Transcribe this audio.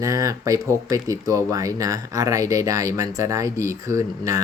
นาคไปพกไปติดตัวไว้นะ อะไรใด ๆ มันจะได้ดีขึ้นนะ